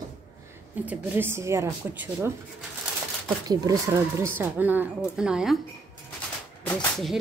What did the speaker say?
Inta bariis yara ku jiro, qofkii bariis raba bariisa uu cunaya bariis.